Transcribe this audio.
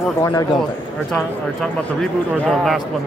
We're going to go there. Are you talking about the reboot or the last one?